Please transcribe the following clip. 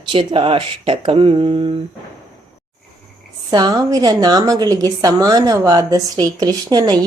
ಅಚ್ಯುತಾಷ್ಟಕಂ. 1000 ನಾಮಗಳಿಗೆ ಸಮಾನವಾದ ಶ್ರೀಕೃಷ್ಣನ.